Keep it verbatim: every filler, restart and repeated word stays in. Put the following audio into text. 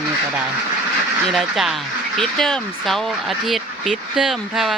นี่ก็ได้ นี่ละจ้าปิดเทอมเสาร์อาทิตย์ปิดเทอมค่ะว่า